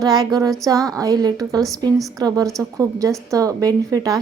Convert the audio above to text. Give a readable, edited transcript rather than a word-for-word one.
ॲगरोचा electrical spin स्क्रबरचं खूप जास्त benefit आहे.